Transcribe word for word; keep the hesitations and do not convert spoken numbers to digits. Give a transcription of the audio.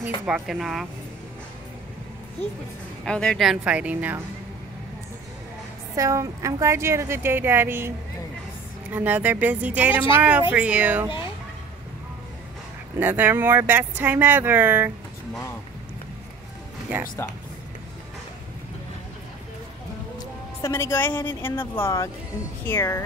He's walking off. Oh, they're done fighting now. So, I'm glad you had a good day, Daddy. Thanks. Another busy day tomorrow for you. Another more best time ever. Tomorrow. Yeah. Never stops. So I'm gonna go ahead and end the vlog here.